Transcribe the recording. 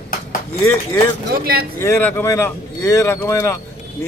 ఏ రకమైన.